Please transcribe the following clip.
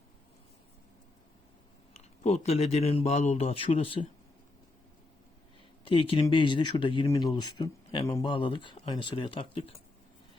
Potla LED'nin bağlı olduğu hat şurası. T2'nin base'i de şurada 20 nolu sütun. Hemen bağladık. Aynı sıraya taktık.